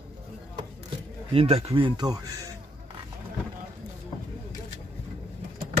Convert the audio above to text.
Ин документош.